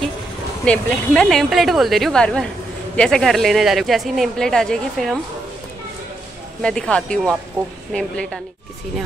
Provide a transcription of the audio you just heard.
Name plate, मैं name plate बोल दे रही हूँ बार बार, जैसे घर लेने जा रही हूँ। जैसे ही नेम प्लेट आ जाएगी फिर मैं दिखाती हूँ आपको नेम प्लेट आने। किसी ने।